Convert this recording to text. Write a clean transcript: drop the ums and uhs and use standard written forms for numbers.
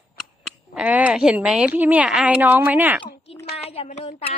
เออ เห็นไหมพี่เมียอายน้องไหมเนี่ย ของกินมาอย่ามาโดนตา